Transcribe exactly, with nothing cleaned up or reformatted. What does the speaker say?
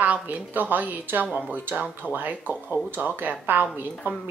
面，都可以將黃梅醬塗喺焗好咗嘅包面。個。